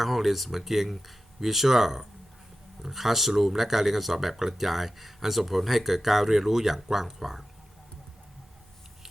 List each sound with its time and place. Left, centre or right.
0.0 s speech: centre